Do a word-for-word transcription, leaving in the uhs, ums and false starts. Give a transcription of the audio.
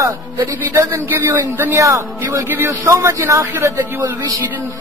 That if He doesn't give you in dunya, He will give you so much in akhirat that you will wish He didn't.